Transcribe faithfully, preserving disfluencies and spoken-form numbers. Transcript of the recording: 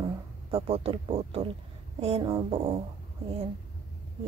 Paputol-putol. Ayan o, oh, buo. Ayan.